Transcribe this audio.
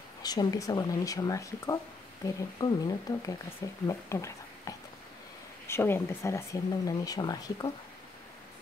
Yo empiezo con anillo mágico, pero en un minuto que acá se me enredó. Ahí está. Yo voy a empezar haciendo un anillo mágico.